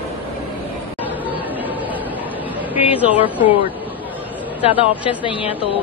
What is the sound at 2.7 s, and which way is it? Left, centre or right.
Speech, centre.